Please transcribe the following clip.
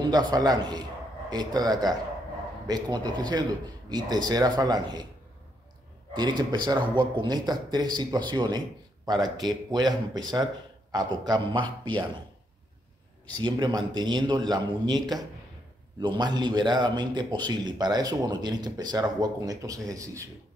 Segunda falange, esta de acá. ¿Ves cómo te estoy diciendo? Y tercera falange. Tienes que empezar a jugar con estas tres situaciones para que puedas empezar a tocar más piano. Siempre manteniendo la muñeca lo más liberadamente posible. Y para eso, bueno, tienes que empezar a jugar con estos ejercicios.